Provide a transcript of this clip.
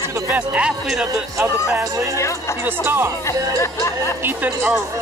To the best athlete of the family. He's a star. Ethan, or